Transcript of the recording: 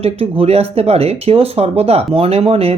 একটু ঘুরে আসতে পারে, সেও সর্বদা মনে মনে।